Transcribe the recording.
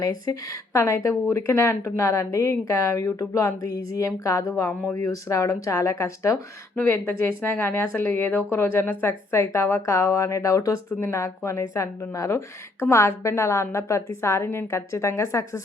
అనేసి తనైతే ఊరికనే అంటున్నారండి. ఇంకా యూట్యూబ్లో అంత ఈజీ ఏం కాదు. వామ్మో! వ్యూస్ రావడం చాలా కష్టం. నువ్వు ఎంత చేసినా గానీ అసలు ఏదో ఒక రోజైనా సక్సెస్ అయితావా కావా అనే డౌట్ వస్తుంది నాకు అనేసి అంటున్నారు. ఇంకా మా హస్బెండ్ అలా అన్న ప్రతిసారి నేను ఖచ్చితంగా సక్సెస్.